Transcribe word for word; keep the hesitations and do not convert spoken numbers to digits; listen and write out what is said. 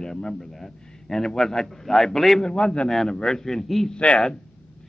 I remember that. And it was, I, I believe it was an anniversary, and he said,